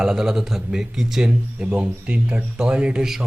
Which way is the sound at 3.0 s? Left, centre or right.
Centre.